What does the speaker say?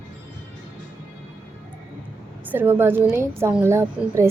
सर्व बाजूने चांगला आपण प्रेस.